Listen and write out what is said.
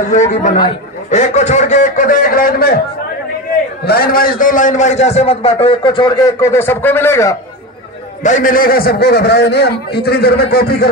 सहयोगी बना। एक को छोड़ के एक को दो, एक लाइन में, लाइन वाइज दो, लाइन वाइज ऐसे मत बांटो, एक को छोड़ के एक को दो, सबको मिलेगा भाई, मिलेगा सबको, घबराए नहीं। हम इतनी देर में कॉपी कर।